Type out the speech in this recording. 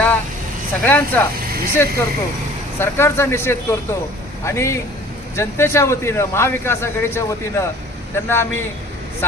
या सगळ्यांचा निषेध करतो, सरकारचा निषेध करतो आणि जनतेच्या वतीनं, महाविकास आघाडीच्या वतीनं त्यांना आम्ही.